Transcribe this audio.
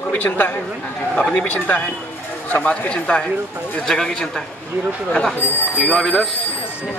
को भी चिंता है, अपनी भी चिंता है, समाज की चिंता है, इस जगह की चिंता है, है ना? तो you are with us.